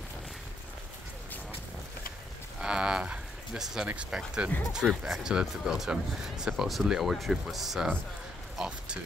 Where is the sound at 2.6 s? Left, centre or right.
Centre.